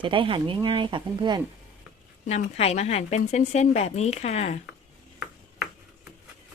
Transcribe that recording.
จะได้หั่นง่ายๆค่ะเพื่อนๆนำไข่มาหั่นเป็นเส้นๆแบบนี้ค่ะ